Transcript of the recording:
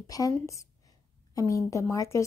Pens, I mean the markers.